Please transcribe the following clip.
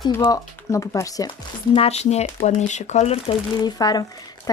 Tibo, no popatrzcie, znacznie ładniejszy kolor, to jest Lily Farm.